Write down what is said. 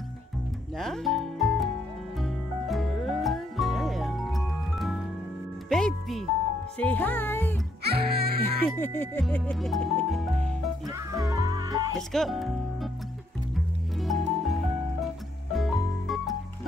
Na? Yeah. Baby, say hi. Yeah. Let's go.